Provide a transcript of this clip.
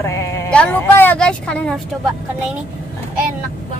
Jangan lupa ya guys, kalian harus coba karena ini enak banget.